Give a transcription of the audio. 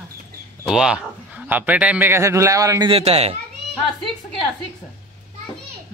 वाह, अपने टाइम में कैसे ढुलाए वाला नहीं देता है। हाँ, 6 गया, 6।